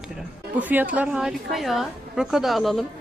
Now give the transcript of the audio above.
Lira. Bu fiyatlar harika ya. Roka da alalım.